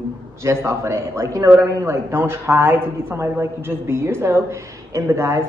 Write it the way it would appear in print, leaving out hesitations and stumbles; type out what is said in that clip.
just off of that. Like, you know what I mean? Like, don't try to get somebody like you, just be yourself. And the guys